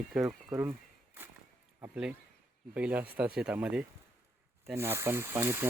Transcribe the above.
करून आपले बैल असतात शेतामध्ये, त्यांना आपण पाणी.